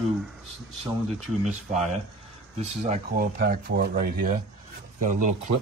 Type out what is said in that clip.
Cylinder 2 misfire. This is our coil pack for it right here. Got a little clip.